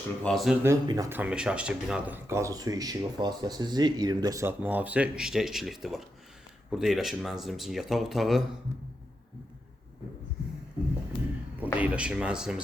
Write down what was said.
Hazırdır. Bina tam yaşayışlı binadır. Qazı, suyu, işığı fasiləsizdir. 24 saat mühafizə, 3-də 2 lifti var. Burada yerləşir mənzilimizin yataq otağı. Burada yerləşir mənzilimizin.